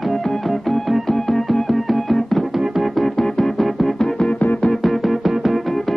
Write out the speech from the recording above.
(no speech)